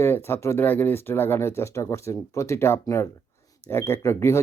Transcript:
ছাত্রদের এগেনস্টে লাগানোর চেষ্টা করছেন। প্রতিটা আপনার এক একটা গৃহ।